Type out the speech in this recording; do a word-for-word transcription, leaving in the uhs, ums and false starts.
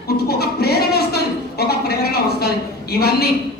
ఒక ప్రేరణ వస్తుంది, ఒక ప్రేరణ వస్తుంది. ఇవన్నీ.